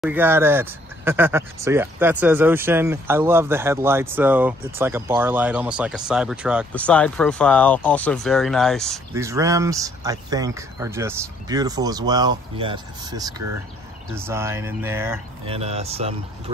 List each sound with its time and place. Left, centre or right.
0.0 s speech: centre
9.1 s speech: centre
15.4 s speech: centre